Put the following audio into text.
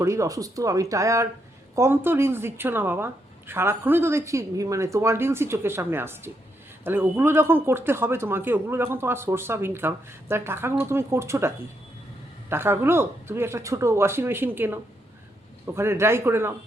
শরীর অসুস্থ, আমি টায়ার্ড। কম তো রিলস দিচ্ছ না বাবা, সারাক্ষণই তো দেখছি মানে তোমার রিলসই চোখের সামনে আসছে। তাহলে ওগুলো যখন করতে হবে তোমাকে, ওগুলো যখন তোমার source of income, তাহলে টাকাগুলো তুমি করছোটা কি? টাকাগুলো তুমি একটা ছোটো ওয়াশিং মেশিন কেনো, ওখানে ড্রাই করে নাও।